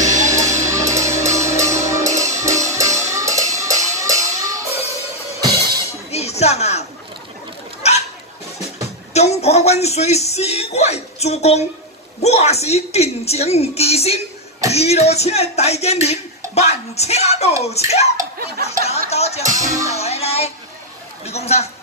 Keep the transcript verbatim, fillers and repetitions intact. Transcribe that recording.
你是啥啊？中华元帅是我的主公，我是尽情其身，一路车的代言人，慢车落车。你是讲走前走的来？你讲啥？